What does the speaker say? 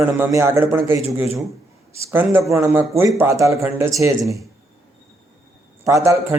મેં આગળ પણ કહી ચૂક્યો છું, સ્કંદ પુરાણમાં કોઈ પાતાલખંડ છે જ નહીં. પાતાલખંડ.